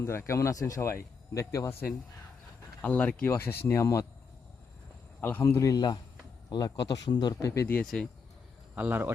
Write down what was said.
বন্ধুরা কেমন আছেন সবাই? দেখতে পাচ্ছেন আল্লাহর কি অশেষ নিয়ামত। আলহামদুলিল্লাহ, আল্লাহ কত সুন্দর পেঁপে দিয়েছে। আল্লাহর।